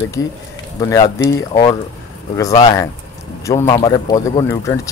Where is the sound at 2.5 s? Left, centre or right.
Centre.